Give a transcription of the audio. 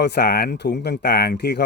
สารถุงต่างๆ ที่เขา